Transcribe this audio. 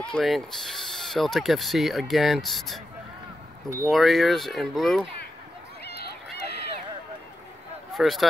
Playing Celtic FC against the Warriors in blue. First time.